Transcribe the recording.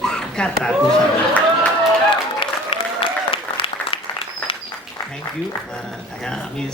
का ताकू. Thank you. ह्या आम्ही.